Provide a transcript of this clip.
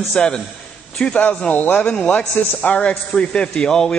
7. 2011 Lexus RX 350 all-wheel.